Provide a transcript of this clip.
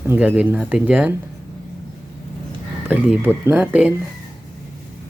Ang gagawin natin dyan, palibot natin.